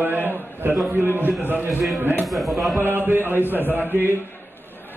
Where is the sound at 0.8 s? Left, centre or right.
Right.